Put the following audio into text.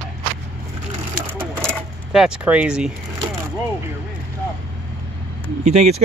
That's crazy. You think it's